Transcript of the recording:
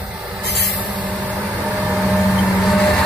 (no speech)